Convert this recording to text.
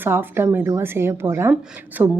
சாஃப்டாக மெதுவாக செய்ய போகிறேன். ஸோ.